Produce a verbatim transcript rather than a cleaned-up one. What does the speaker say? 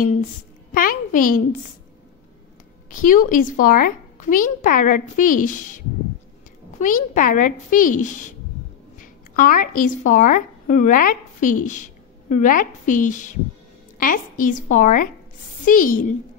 Penguins. Q is for queen parrotfish. Queen parrotfish. R is for redfish. Redfish. S is for seal.